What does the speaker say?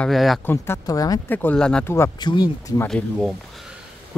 A contatto veramente con la natura più intima dell'uomo.